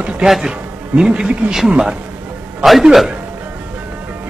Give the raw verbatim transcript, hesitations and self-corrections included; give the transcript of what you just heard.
Täjir, meniň sizlik işim bar. Aýdyber.